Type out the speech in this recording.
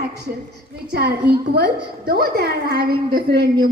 Fractions which are equal though they are having different.